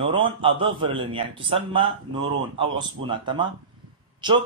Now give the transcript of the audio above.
Nöron adı verilen، يعني تسمى neuron أو عصبونات، تمام. Çok.